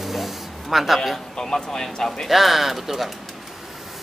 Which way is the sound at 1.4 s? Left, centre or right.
Left.